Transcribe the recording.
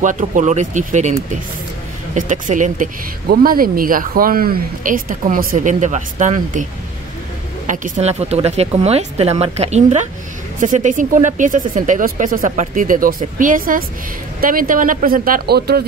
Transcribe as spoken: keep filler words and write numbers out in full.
Cuatro colores diferentes. Está excelente. Goma de migajón. Esta como se vende bastante. Aquí está en la fotografía como es, de la marca Indra. sesenta y cinco una pieza, sesenta y dos pesos a partir de doce piezas. También te van a presentar otros